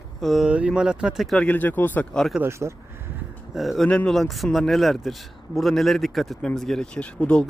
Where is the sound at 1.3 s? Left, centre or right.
Left.